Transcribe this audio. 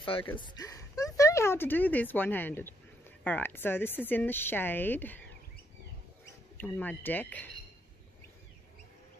Focus. It's very hard to do this one-handed. All right, so this is in the shade on my deck.